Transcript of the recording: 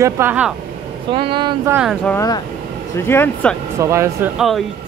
月8号，松山站，松山站，时间整，首发是21。